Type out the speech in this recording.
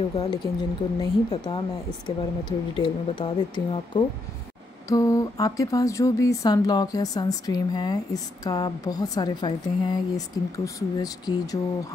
होगा, लेकिन जिनको नहीं पता मैं इसके बारे में थोड़ी डिटेल में बता देती हूँ आपको। तो आपके पास जो भी सन ब्लॉक या सनस्क्रीन है, इसका बहुत सारे फ़ायदे हैं। ये स्किन को सूरज की जो